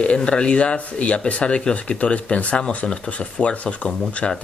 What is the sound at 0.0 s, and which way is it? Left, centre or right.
Speech, left.